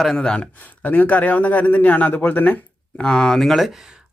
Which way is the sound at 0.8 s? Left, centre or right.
Left.